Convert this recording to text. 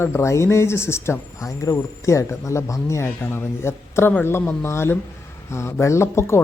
Drainage system ഭയങ്കര വൃത്തിയായിട്ട് നല്ല ഭംഗിയായിട്ടാണ് അറേഞ്ച്. എത്ര വെള്ളം വന്നാലും വെള്ളപ്പൊക്കം.